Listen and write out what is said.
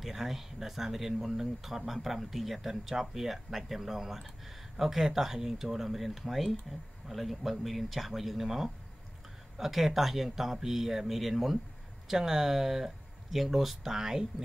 ទៀតហើយដោយសារមេរៀនមុននឹងថតបាន5នាទីយ៉ាតិនចប់វាដាច់តែម្ដងបាទ។ OK តោះយើងចូលដល់មេរៀនថ្មីឥឡូវយើងបើកមេរៀនចាស់របស់យើងនេះមក។ OK តោះយើងតពីមេរៀនមុនអញ្ចឹងយើងដូរ style។